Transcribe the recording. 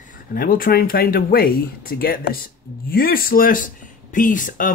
And I will try and find a way to get this useless piece of